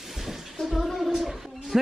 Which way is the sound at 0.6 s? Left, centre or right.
Centre.